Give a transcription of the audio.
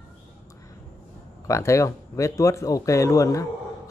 Các bạn thấy không? Vết tuốt ok luôn đó.